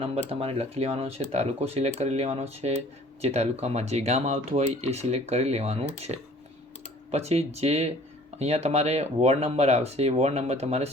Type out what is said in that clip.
Number તમારે લખી લેવાનો છે, તાલુકો સિલેક્ટ કરી લેવાનો છે, જે તાલુકામાં જે ગામ આવતું હોય એ સિલેક્ટ કરી લેવાનું છે. પછી જે અહીંયા તમારે વોર્ડ નંબર આવશે, એ વોર્ડ નંબર તમારે.